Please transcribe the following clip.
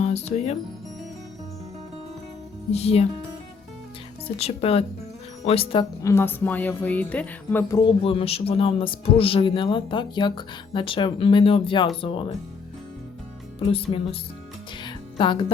Є. Зачепили. Ось так у нас має вийти. Ми пробуємо, щоб вона у нас пружинила, так, як наче ми не обв'язували. Плюс-мінус. Так.